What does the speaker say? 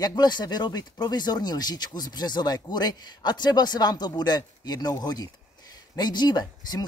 Jak v lese vyrobit provizorní lžičku z březové kůry a třeba se vám to bude jednou hodit. Nejdříve si